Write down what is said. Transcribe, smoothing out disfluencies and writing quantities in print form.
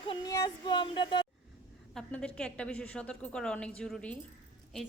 এখন নিয়ে আসবো আমরা। আপনাদেরকে একটা বিষয় সতর্ক করা অনেক জরুরি। এই।